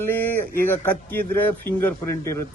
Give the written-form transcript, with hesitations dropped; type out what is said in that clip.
ಈಗ ಕತ್ತಿದ್ರೆ finger print ಇರುತ್ತೆ.